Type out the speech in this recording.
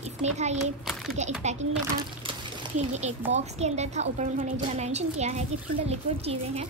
इसमें था ये, ठीक है, इस पैकिंग में था। फिर ये एक बॉक्स के अंदर था, ऊपर उन्होंने जो है मेंशन किया है कि इसके अंदर लिक्विड चीज़ें हैं।